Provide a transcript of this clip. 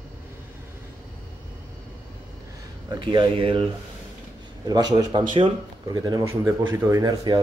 Aquí hay el vaso de expansión, porque tenemos un depósito de inercia.